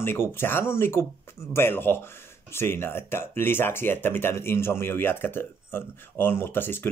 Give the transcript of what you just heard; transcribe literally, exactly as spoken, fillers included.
Niinku, sehän on niinku velho siinä, että lisäksi, että mitä nyt Insomnium jätkät on, mutta siis kyllä.